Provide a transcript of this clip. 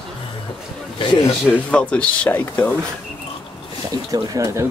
Jezus, wat een zeikdoos. Zeikdoos, ja, dat ook.